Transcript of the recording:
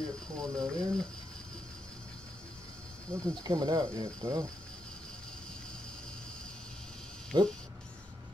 Pulling that in. Nothing's coming out yet though. Oop.